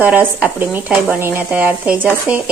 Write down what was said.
સરસ આપણી મીઠાઈ બનીને તૈયાર થઈ જશે.